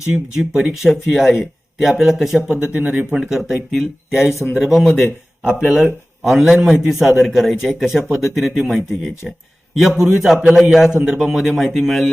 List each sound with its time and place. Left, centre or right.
0.3 s speech: centre
2.6 s speech: right
3.2 s speech: centre
5.4 s a man's voice: centre